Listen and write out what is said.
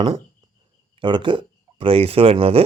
ഇവർക്ക് പ്രൈസ് വരുന്നത്.